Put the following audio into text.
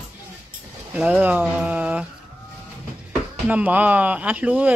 Lỡ nó mà ăn lúa.